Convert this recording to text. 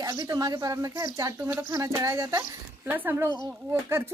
अभी तो माँ के पर्व में खैर चाटू में तो खाना चढ़ाया जाता है, प्लस हम लोग वो करचू।